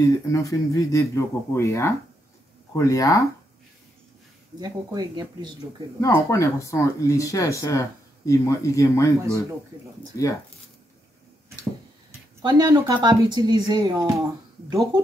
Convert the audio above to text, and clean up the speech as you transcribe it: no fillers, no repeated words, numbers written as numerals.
Nou fin vide dlo kokoye a. Koulye a. Gen kokoye gen plis dlo ke lòt. Non, ou konnen son li chèch, li gen mwens dlo ke lòt. Yeah. Kounye a nou kapab itilize yon do.